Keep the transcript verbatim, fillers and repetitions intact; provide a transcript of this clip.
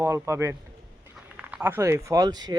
ফল পাবেন। আসলে ফল।